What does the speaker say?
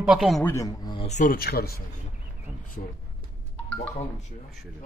Потом выйдем, sonra çıkarız sadece. Sonra. Bakalım şeye. Şöyle.